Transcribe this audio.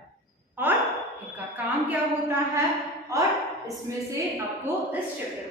और इनका काम क्या होता है, और इसमें से आपको इस चैप्टर।